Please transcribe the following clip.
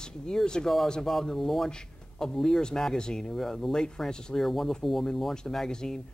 Years ago, I was involved in the launch of Lear's magazine. The late Francis Lear, a wonderful woman, launched the magazine.